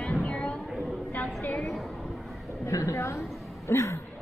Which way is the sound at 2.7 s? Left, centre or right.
Left.